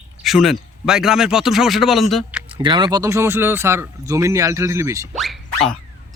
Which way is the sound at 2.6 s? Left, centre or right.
Centre.